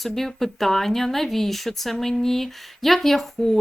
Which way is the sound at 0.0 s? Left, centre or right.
Centre.